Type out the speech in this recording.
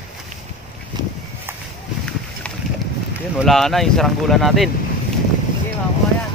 Yun, wala na yung saranggola natin. Sige, makuha yan.